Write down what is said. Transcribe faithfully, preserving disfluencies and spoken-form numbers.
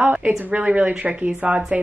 It's really, really tricky. So I'd say